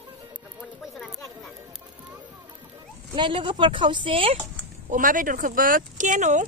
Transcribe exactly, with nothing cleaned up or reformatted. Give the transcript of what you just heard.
नै लोगोफोर, खावसे अमा बेदरखौबो केनो।